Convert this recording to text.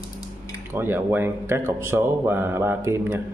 Có dạ quang, các cọc số và ba kim nha.